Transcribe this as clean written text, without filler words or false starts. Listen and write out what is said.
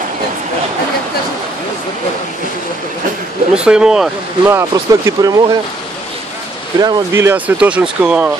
Ми стоїмо на проспекті Перемоги, прямо біля Святошинського